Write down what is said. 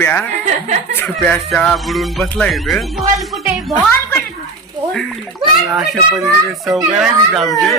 प्या शाळा बुडून बसला इथं. बॉल कुठे? बॉल कुठे? आणि अशा पद्धतीने चौका आहे तिथं आमचे.